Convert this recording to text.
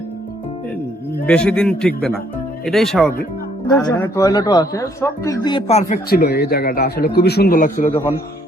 বেশি দিন টিকবে না, এটাই স্বাভাবিক। আর এখানে টয়লেটও আছে, সব দিক দিয়ে পারফেক্ট ছিল এই জায়গাটা। আসলে খুবই সুন্দর লাগছিল যখন।